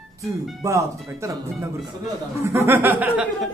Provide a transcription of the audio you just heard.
Two bird とか言ったらぶん殴るから。それはダメ。